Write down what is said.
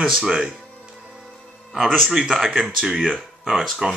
I'll just read that again to you. Oh, it's gone.